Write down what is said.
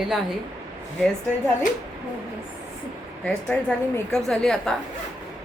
आहे. हेअरस्टाईल झाली, हेअरस्टाईल झाली, मेकअप झाली. आता.